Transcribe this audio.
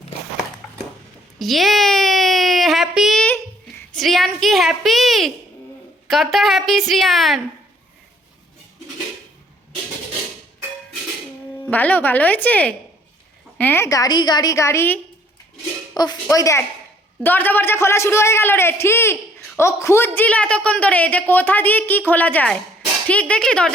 ইয়ে হ্যাপি শ্রিয়ান, কি হ্যাপি, কত হ্যাপি শ্রিয়ান। ভালো ভালো হয়েছে। হ্যাঁ, গাড়ি গাড়ি গাড়ি। ওফ, ওই দেখ দরজা বরজা খোলা শুরু হয়ে গেল রে। ঠিক ও খুঁজছিল এতক্ষণ ধরে যে কোথা দিয়ে কি খোলা যায়। ঠিক দেখলি দরজা।